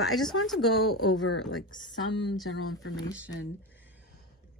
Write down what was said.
I just wanted to go over like some general information.